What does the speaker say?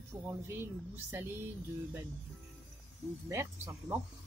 Pour enlever le goût salé de l'eau de mer tout simplement.